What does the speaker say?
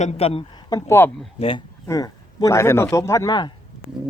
ตันๆ มันป้อม เนี่ย เออ หมู่นี้มันผสมพันธุ์มา